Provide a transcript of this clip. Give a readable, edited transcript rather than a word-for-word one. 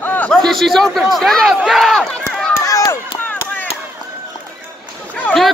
Okay, she's open. Stand up. Yeah! Get.